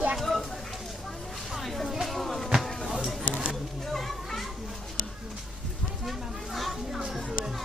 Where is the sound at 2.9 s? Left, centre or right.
Centre.